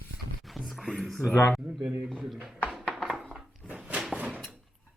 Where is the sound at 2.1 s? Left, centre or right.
Centre.